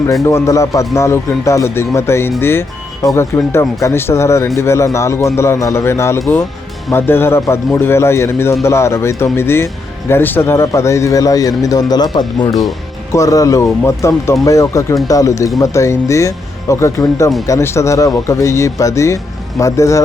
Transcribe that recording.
214 quintal దిగుమతి అయింది. ఒక క్వింటం కనిష్ట ధర 2444, మధ్య ధర 13,869, గరిష్ట ధర 15,813. కొర్రలు మొత్తం 91 క్వింటాలు దిగుమతి అయింది. ఒక క్వింటం కనిష్ట ధర 1010, మధ్య ధర.